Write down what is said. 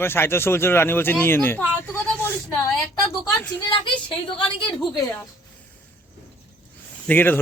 450 বলছিল, রানী বলছে নিয়ে নে। ফালতু কথা বলিস না, একটা দোকান চিনে রাখিস, সেই দোকানে গিয়ে ঢুকে যাস। দেখি এটা।